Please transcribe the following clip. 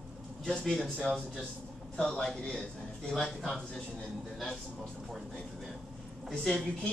Just be themselves and just tell it like it is. And if they like the composition, then that's the most important thing for them. They say if you keep